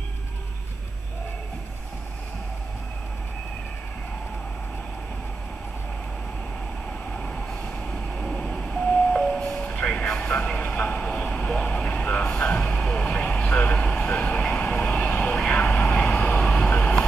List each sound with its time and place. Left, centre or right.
7.2 s vehicle: centre